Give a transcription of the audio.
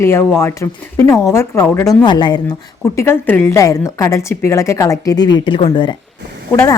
Clear വാട്ടറും പിന്നെ over crowded ഒന്നും അല്ലായിരുന്നു. കുട്ടികൾ ത്രിൽഡായിരുന്നു കടൽ ചിപ്പികളൊക്കെ കളക്ട് ചെയ്ത് വീട്ടിൽ കൊണ്ടുവരാൻ. കൂടാതെ.